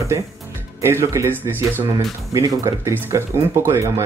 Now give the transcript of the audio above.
Es lo que les decía hace un momento, viene con características un poco de gama.